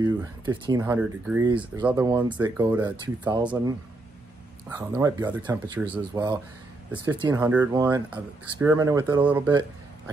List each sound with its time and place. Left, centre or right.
0.0 s speech: centre